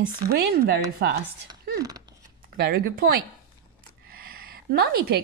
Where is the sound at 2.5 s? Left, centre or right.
Right.